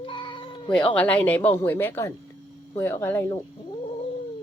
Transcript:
หวยออกอะไรไหนบอกหวยแม่ก่อน หวยออกอะไรลูก